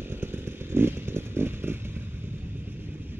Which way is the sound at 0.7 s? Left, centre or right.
Right.